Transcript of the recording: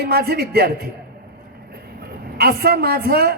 माझे विद्यार्थी, असं माझं.